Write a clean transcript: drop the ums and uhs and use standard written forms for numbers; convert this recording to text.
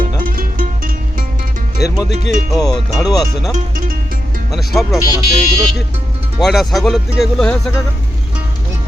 না? এর মধ্যে কি ও ঝাড়ু আছে না? মানে সব রকম আছে। এগুলো কি কয়টা ছাগলের দিকে এগুলো হয়েছে কাকা?